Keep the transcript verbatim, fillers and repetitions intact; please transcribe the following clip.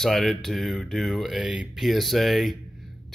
Decided to do a P S A.